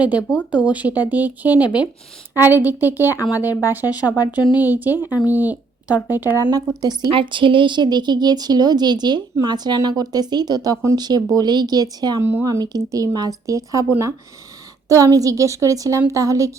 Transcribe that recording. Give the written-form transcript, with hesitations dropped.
দেবো, তো ও সেটা দিয়ে খেয়ে নেবে। আর এদিক থেকে আমাদের বাসার সবার জন্য এই যে আমি তরকারিটা রান্না করতেছি। আর ছেলে এসে দেখে গিয়েছিল যে যে মাছ রান্না করতেছি, তো তখন সে বলেই গিয়েছে, আম্মু আমি কিন্তু এই মাছ দিয়ে খাবো না। তো আমি জিজ্ঞেস করেছিলাম তাহলে।